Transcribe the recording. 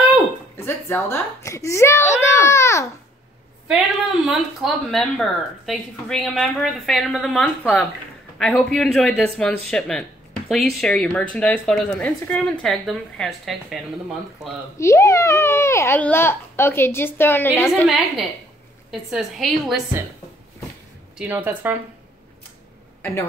Oh! Is it Zelda? Zelda! Oh! Fandom of the Month Club member. Thank you for being a member of the Fandom of the Month Club. I hope you enjoyed this month's shipment. Please share your merchandise photos on Instagram and tag them hashtag Fandom of the Month Club. Yay! I love... Okay, just throwing it out It is a magnet. It says, hey, listen. Do you know what that's from? No.